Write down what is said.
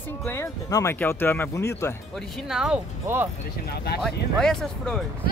50. Não, mas que é o teu é mais bonito, é? Original, ó. Original da China. Olha essas flores.